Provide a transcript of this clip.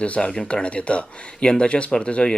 आयोजन करण्यात येतं. यंदाच्या स्पर्धेचं.